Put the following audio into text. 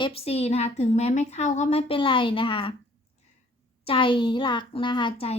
FC นะคะ ถึงแม้ไม่เข้าก็ไม่เป็นไรนะคะ ใจรักนะคะใจ